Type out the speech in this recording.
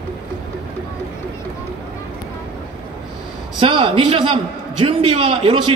さあ西田さん、準備はよろしい。